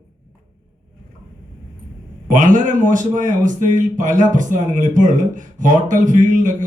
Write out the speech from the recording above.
വളരെ മോശമായ അവസ്ഥയിൽ പല പ്രസ്ഥാനങ്ങൾ ഇപ്പോൾ ഹോട്ടൽ ഫീൽഡൊക്കെ.